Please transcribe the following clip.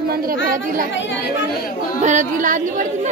मंदिर भरत की लाज नहीं पड़ती।